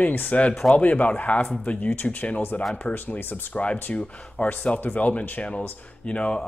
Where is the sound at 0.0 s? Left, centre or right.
Left.